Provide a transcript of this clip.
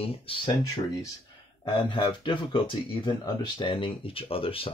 Centuries and have difficulty even understanding each other.